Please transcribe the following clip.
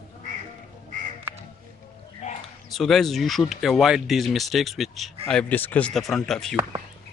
So guys, you should avoid these mistakes which I have discussed in front of you.